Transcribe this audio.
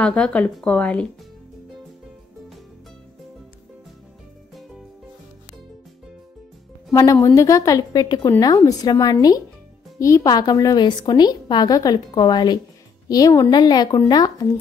బాగా కలుపుకోవాలి. మనం ముందుగా కలిపి పెట్టుకున్న మిశ్రమాన్ని ఈ పాకంలో వేసుకుని బాగా కలుపుకోవాలి. ఏ ఉండలు లేకుండా.